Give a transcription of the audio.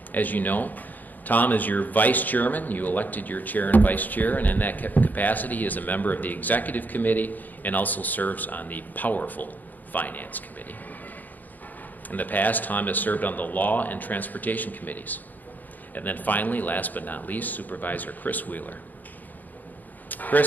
As you know, Tom is your vice chairman. You elected your chair and vice chair, and in that capacity, he is a member of the executive committee and also serves on the powerful finance committee. In the past, Tom has served on the law and transportation committees. And then finally, last but not least, Supervisor Chris Wheeler. Chris